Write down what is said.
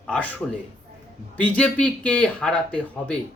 আসলে বিজেপিকে হারাতে হবে।